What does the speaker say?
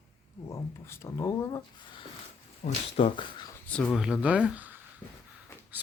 Лампа встановлена. Ось так це виглядає.